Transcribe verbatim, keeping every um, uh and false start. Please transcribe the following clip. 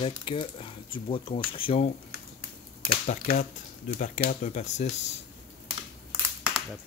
Avec du bois de construction, quatre par quatre, deux par quatre, un par six.